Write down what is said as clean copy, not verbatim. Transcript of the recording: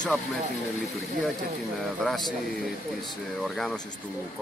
Με την λειτουργία και την δράση της οργάνωσης του